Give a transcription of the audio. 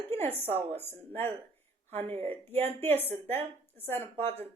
Yine sağ olsun. Ne, hani diyen desin de senin bacın.